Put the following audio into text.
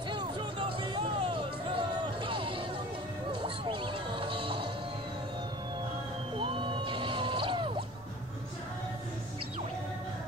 To the beyond!